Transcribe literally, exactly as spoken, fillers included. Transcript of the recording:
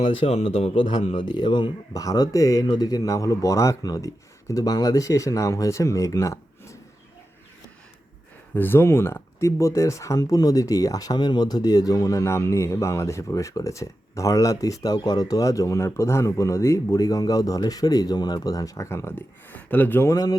বাংলাদেশের অন্যতম প্রধান নদী এবং ভারতে এই নদীটির নাম হলো বরাক নদী, কিন্তু বাংলাদেশে এসে নাম হয়েছে মেঘনা। যমুনা, তিব্বতের সানপু নদীটি আসামের মধ্য দিয়ে যমুনা নাম নিয়ে বাংলাদেশে প্রবেশ করেছে। ধরলা, তিস্তা ও করতোয়া যমুনার প্রধান উপনদী, বুড়িগঙ্গা ও ধলেশ্বরী যমুনার প্রধান শাখা নদী। তাহলে যমুনা নদী।